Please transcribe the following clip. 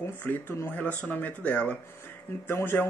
Conflito no relacionamento dela. Então já é